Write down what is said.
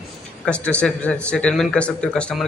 Settlement कर सकते हो कस्टमर।